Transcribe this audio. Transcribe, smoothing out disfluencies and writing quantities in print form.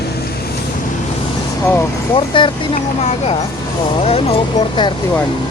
Oh, 4:30 ng umaga. Oh, ayun oh, 4:31.